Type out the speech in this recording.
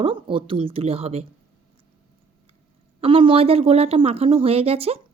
ও তুলতুলে হবে। আমার ময়দার গোলাটা মাখানো হয়ে গেছে।